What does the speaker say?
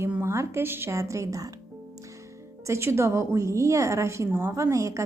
Марки «Щедрий дар». Це чудова олія рафінована, яка